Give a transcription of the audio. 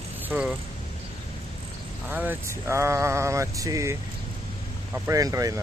So ఆమె వచ్చి అప్పుడే ఎంటర్ అయింది.